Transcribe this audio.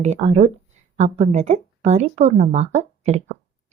அருள் அப்படின்றது பரிபூர்ணமாக கிடைக்கும்.